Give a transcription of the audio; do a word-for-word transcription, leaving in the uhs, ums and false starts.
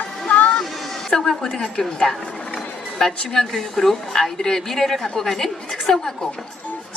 특성화 고등학교입니다. 맞춤형 교육으로 아이들의 미래를 바꿔가는 특성화고.